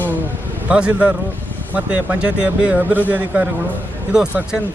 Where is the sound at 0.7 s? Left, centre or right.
Centre.